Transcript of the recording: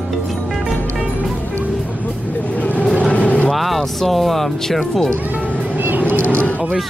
Wow, so cheerful. Over